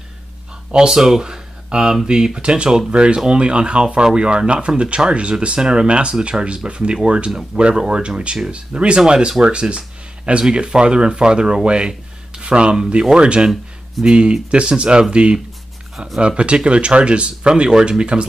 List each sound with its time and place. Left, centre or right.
0.7 s speech: centre